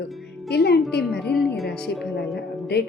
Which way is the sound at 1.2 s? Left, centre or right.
Centre.